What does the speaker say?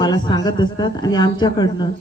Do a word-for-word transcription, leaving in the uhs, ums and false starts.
मला सांगत असतात आणि आमच्याकडनं.